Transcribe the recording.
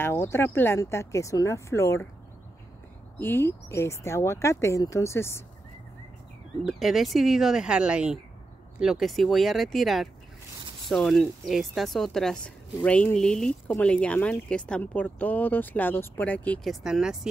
Otra planta que es una flor y este aguacate. Entonces he decidido dejarla ahí. Lo que sí voy a retirar son estas otras Rain Lily, como le llaman, que están por todos lados por aquí, que están naciendo.